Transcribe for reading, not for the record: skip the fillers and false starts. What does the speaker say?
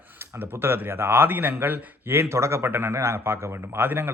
அந்த புத்தகத்திலே அந்த ஆதீனங்கள் ஏன் தொடக்கப்பட்டன நாங்கள் பார்க்க வேண்டும். ஆதீனங்கள்.